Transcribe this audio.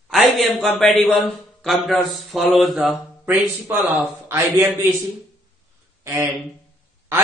IBM compatible computers follows the principle of IBM PC, and